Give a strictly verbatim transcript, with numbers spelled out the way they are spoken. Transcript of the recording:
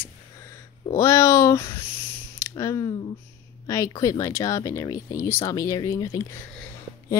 Well, I'm, I quit my job and everything. You saw me there doing your thing.